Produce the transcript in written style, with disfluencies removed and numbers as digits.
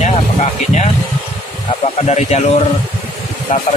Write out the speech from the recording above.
Apakah akinya, apakah dari jalur latar.